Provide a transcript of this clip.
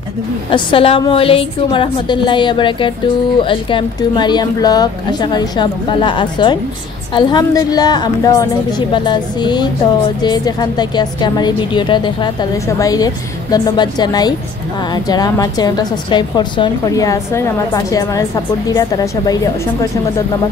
আসসালামু আলাইকুম রহমতুল্লাহি ওয়া বারাকাতু। Welcome to Mariam blog. আশা করি সব ভালা আছইন। আলহামদুলিল্লাহ, আমরা অনেক বেশি ভালা আছি। তো যে যেখান থাকি আজকে আমার এই ভিডিওটা দেখরা, তাদের সবাইরে ধন্যবাদ জানাই। আর যারা আমার চ্যানেলটা সাবস্ক্রাইব করছইন, করিয়া আছইন, আমার পাশে আমারে সাপোর্ট দিরা, তারা সবাইরে অসংখ্য অসংখ্য ধন্যবাদ।